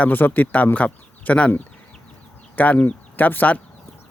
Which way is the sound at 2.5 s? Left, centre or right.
Left.